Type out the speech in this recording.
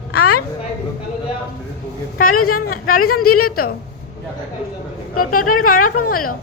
আর কালো জাম, কালো জাম দিলে তো। টোটাল রকম হলো।